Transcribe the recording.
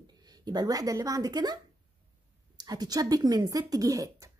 يبقى الوحدة اللي بعد كده هتتشبك من 6 جهات.